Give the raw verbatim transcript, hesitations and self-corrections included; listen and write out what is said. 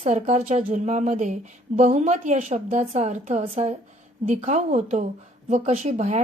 सरकारच्या जुलमामध्ये बहुमत या शब्दाचा अर्थ असा दिखाऊ होतो व कशी भयानक.